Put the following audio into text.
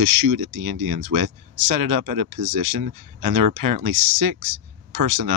To shoot at the Indians with, set it up at a position, and there were apparently 6 personnel.